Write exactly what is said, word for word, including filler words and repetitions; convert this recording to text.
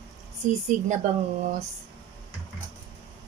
Sisig na bangus.